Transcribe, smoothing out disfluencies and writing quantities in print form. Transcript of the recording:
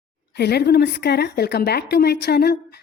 ಎಲ್ಲರಿಗೂ ನಮಸ್ಕಾರ. Welcome back to my channel.